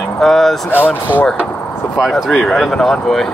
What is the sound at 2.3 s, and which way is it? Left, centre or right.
Speech, centre.